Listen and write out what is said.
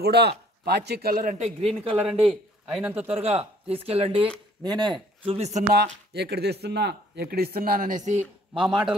కూడా పాచి కలర్ అంటే గ్రీన్ కలర్ అండి. అయినంత త్వరగా తీసుకెళ్ళండి. నేనే చూపిస్తున్నా, ఎక్కడ తెస్తున్నా, ఎక్కడ ఇస్తున్నాననేసి మా మాటలు.